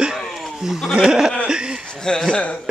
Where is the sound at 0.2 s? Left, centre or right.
Centre.